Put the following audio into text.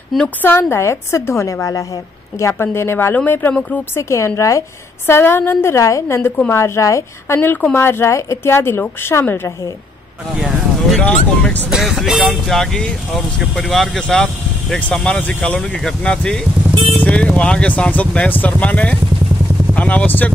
नुकसानदायक सिद्ध होने वाला है। ज्ञापन देने वालों में प्रमुख रूप से KN राय, सदानंद राय, नंद कुमार राय, अनिल कुमार राय इत्यादि लोग शामिल रहे। नोएडा ओमेक्स में श्रीकांत त्यागी और उसके परिवार के साथ एक सामान्य सी कॉलोनी की घटना थी, इसे वहां के सांसद महेश शर्मा ने अनावश्यक।